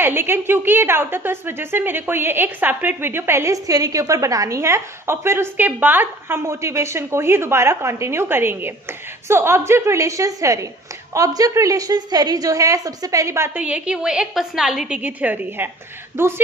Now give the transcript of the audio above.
लेकिन क्योंकि ये डाउट है तो इस वजह से मेरे को ये एक सेपरेट वीडियो पहले इस थियोरी के ऊपर बनानी है और फिर उसके बाद हम मोटिवेशन को ही दोबारा कंटिन्यू करेंगे। So object relations theory, object relations theory जो है, सबसे पहली बात तो ये कि वो एक पर्सनालिटी की थियोरी है। दूसरी